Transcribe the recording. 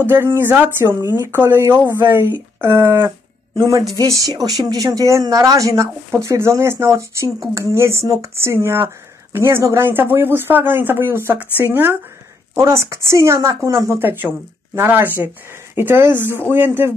Modernizacją linii kolejowej numer 281 na razie potwierdzony jest na odcinku Gniezno-Kcynia, Gniezno granica województwa Kcynia oraz Kcynia Nakło nad Notecią. Na razie. I to jest ujęte w